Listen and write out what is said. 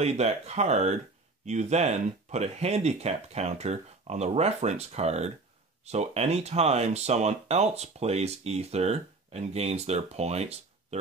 Played that card, you then put a handicap counter on the reference card, so anytime someone else plays Ether and gains their points, there